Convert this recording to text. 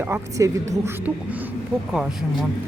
Акція від двох штук, покажемо.